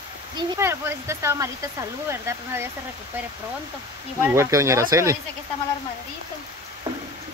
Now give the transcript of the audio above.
Sí, pero pobrecito estaba malito de salud, ¿verdad? Primero Dios se recupere pronto. Igual que doña Araceli. Dice que está mal Armandito.